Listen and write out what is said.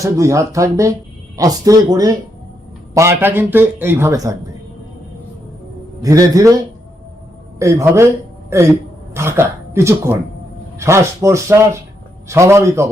দুই হাত থাকবে, আস্তে করে পাটা কিন্তু এইভাবে থাকবে, ধীরে ধীরে এইভাবে এই থাকা কিছুক্ষণ, শ্বাস প্রশ্বাস স্বাভাবিক।